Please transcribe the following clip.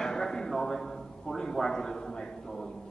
Graphic novel col linguaggio del fumetto.